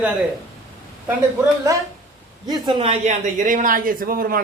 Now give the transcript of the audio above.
தன்னுடைய குரல்ல ஈசன் ஆகிய அந்த இறைவனாகிய சிவபெருமான்.